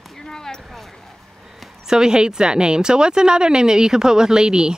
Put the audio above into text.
You're not allowed to call her that. Sylvie hates that name. So what's another name that you could put with Lady?